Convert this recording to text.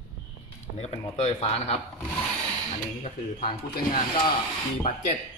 อันนี้ก็เป็นมอเตอร์ไฟฟ้านะครับ อันนี้ก็คือทางผู้ใช้งานก็มี budget